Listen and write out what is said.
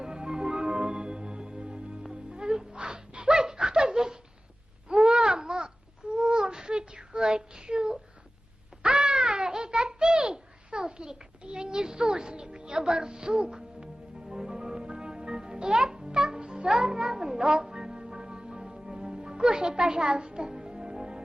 Ой, кто здесь? Мама, кушать хочу. А, это ты, суслик? Я не суслик, я барсук. Это все равно. Кушай, пожалуйста.